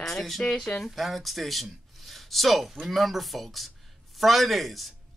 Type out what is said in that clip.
Panic Station. Panic Station. So, remember, folks, Fridays,